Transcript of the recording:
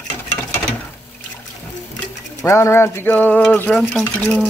Round and round she goes, round and round she goes.